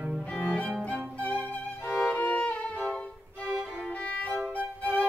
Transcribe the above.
(no speech)